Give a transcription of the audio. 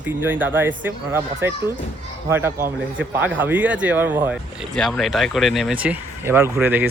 তিনজনই দাদা এসছে, ওনারা বসে একটু ভয়টা কম লেগেছে, পা ঘামিয়ে গেছে এবার ভয়। এই যে আমরা এটাই করে নেমেছি, এবার ঘুরে দেখি।